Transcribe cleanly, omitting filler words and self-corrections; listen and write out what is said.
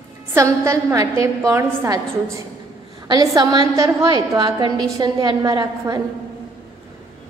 સમતલ માટે પણ સાચું છે. અને સમાંતર હોય તો આ કન્ડિશન ધ્યાનમાં રાખવાની.